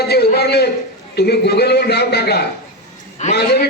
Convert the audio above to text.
जे उभारले, तुम्ही गुगलवर नाव टाका. माझं बी.